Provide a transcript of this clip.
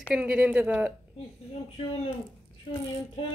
Couldn't get into that. He says, I'm chewing the antenna.